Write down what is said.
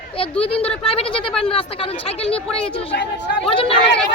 2 দিন ধরে প্রাইভেটে যেতে পারেন রাস্তা, কারণ সাইকেল নিয়ে পড়ে গেছিল। ওর জন্য আমাদের।